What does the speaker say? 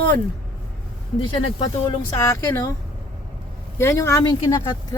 Hindi siya nagpatulong sa akin, oh. Yan yung aming kinakat.